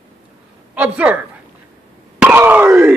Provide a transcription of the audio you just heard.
Observe.